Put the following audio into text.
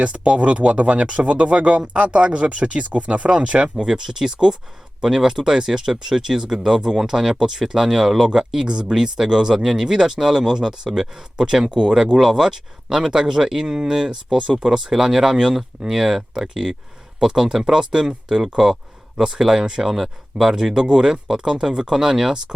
Jest powrót ładowania przewodowego, a także przycisków na froncie. Mówię przycisków, ponieważ tutaj jest jeszcze przycisk do wyłączania podświetlania loga X-Blitz. Tego za dnia nie widać, no ale można to sobie po ciemku regulować. Mamy także inny sposób rozchylania ramion, nie taki pod kątem prostym, tylko rozchylają się one bardziej do góry. Pod kątem wykonania z